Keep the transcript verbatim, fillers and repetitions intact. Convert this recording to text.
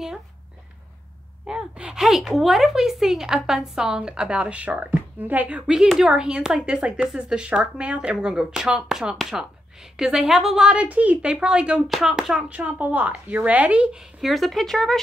Yeah. Yeah. Hey, what if we sing a fun song about a shark? Okay, we can do our hands like this, like this is the shark mouth, and we're gonna go chomp, chomp, chomp. 'Cause they have a lot of teeth. They probably go chomp, chomp, chomp a lot. You ready? Here's a picture of a